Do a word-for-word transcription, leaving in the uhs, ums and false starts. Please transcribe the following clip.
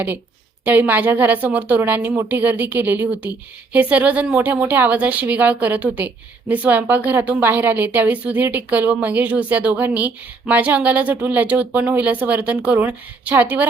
आले. त्यावेळी माझ्या घरासमोर तरुणांनी मोठी गर्दी केलेली होती. हे सर्वजण मोठ्या मोठ्या आवाजात शिवीगाळ करत होते. मी स्वयंपाकघरातून बाहेर आले. त्यावेळी सुधीर टिक्कल व मंगेश ढोस या दोघांनी माझ्या अंगाला झटून लज्जा उत्पन्न होईल असं वर्तन करून छातीवर.